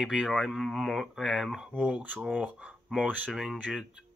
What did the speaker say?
Maybe like Hawks or Morris are injured.